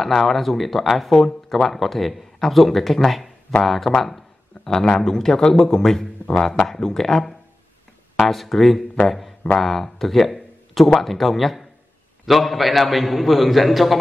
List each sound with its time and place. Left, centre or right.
0.0 s speech: centre
4.6 s a sound: left
4.9 s a man's voice: centre
6.7 s a man's voice: centre